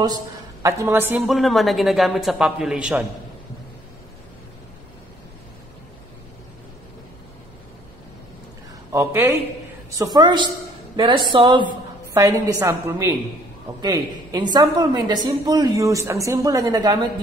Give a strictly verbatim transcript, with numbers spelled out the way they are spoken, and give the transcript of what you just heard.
At yung mga symbol naman na ginagamit sa population. Okay? So first, let us solve finding the sample mean. Okay. In sample mean, the symbol used, ang symbol na ginagamit